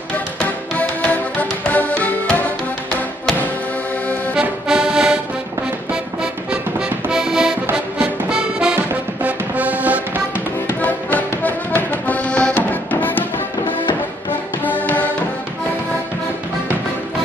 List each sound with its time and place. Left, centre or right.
0.4 s music: centre
4.4 s accordion: centre
5.9 s music: centre
10.3 s music: left